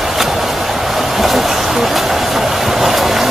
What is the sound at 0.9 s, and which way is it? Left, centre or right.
Train, centre.